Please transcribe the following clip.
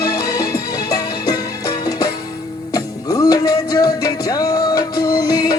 ভুলে যদি যাও তুমি।